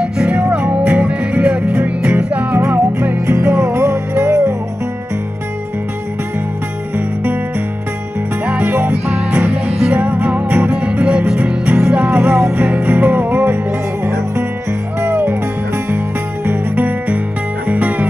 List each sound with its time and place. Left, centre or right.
0.0 s music: centre; by 3.2 s right
3.3 s music: right
8.6 s music: right
15.0 s music: right
16.4 s music: right